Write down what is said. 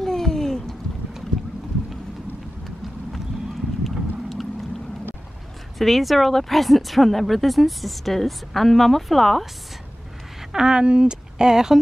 So these are all the presents from their brothers and sisters and Mama Floss and